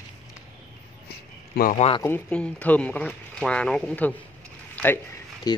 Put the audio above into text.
Mở hoa cũng thơm các bạn, hoa nó cũng thơm. Đấy, thì.